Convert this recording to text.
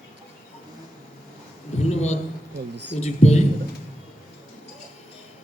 ধন্যবাদ মুজিব ভাই।